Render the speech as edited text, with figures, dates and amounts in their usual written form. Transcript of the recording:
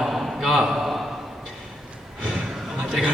ก็ หายใจก่อน